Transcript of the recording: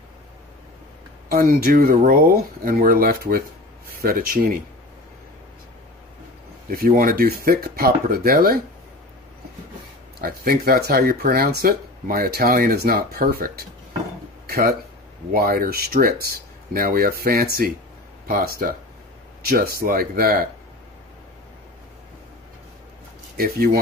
Undo the roll, and we're left with fettuccine. If you want to do thick pappardelle, I think that's how you pronounce it. My Italian is not perfect. Cut wider strips. Now we have fancy pasta, just like that. If you want